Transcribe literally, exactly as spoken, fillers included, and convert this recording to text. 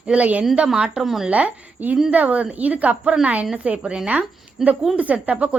இதில் எந்த மாற்றமும் இல்லை. இந்த இதுக்கப்புறம் நான் என்ன செய்ய போகிறேன்னா, இந்த கூண்டு செட்டப்பை.